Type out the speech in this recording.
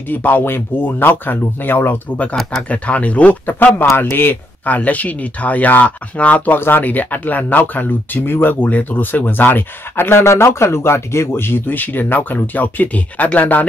ပါဝင်ဖို့နောက်ခံလူနှစ်ယောက်လောက်သူတို့ဘက်က target ထားနေလို့တစ်ဖက်မှာလည်းလက်ရှိနေထားရအငှားသွားကစားနေတဲ့အတ္တလန်နောက်ခံလူဒီမီရက်ကိုလည်းသူတို့စိတ်ဝင်စားတယ်။အတ္တလန်တာနောက်ခံလူကတကယ်ကိုအရည်သွေးရှိတဲ့နောက်ခံလူတယောက်ဖြစ်တယ်။အတ္တလန်တာ။